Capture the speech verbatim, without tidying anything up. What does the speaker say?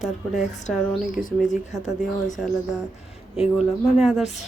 তারপরে এক্সট্রা আরও অনেক কিছু ম্যাজিক খাতা দেওয়া হয়েছে আলাদা, এগুলো মানে আদার্স।